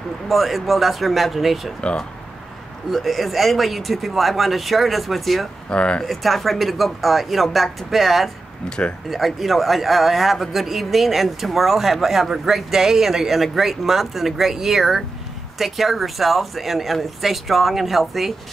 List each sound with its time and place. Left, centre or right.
0.3 s a man's voice: centre
2.9 s a man's voice: centre
5.7 s speech: left
6.0 s a man's voice: centre
8.6 s speech: centre
9.1 s a man's voice: centre